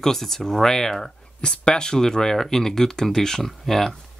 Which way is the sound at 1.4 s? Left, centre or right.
Left.